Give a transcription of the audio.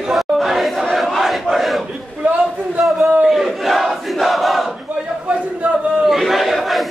Inquilab Zindabad! DYFI Zindabad!